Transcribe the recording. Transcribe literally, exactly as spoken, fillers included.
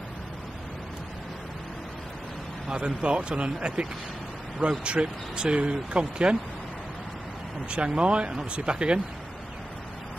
I've embarked on an epic road trip to Khon Kaen from Chiang Mai and obviously back again.